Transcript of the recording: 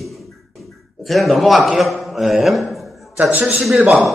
그냥 넘어갈게요. 네. 자, 71번.